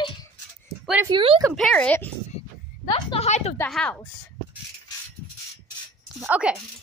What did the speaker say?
But if you really compare it, that's the height of the house. Okay.